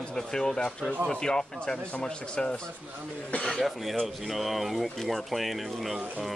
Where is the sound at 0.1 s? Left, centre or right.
Centre.